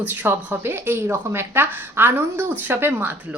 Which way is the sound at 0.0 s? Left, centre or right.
Right.